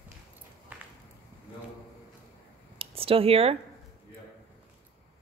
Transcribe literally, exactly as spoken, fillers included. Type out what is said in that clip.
No. Still here? Yep.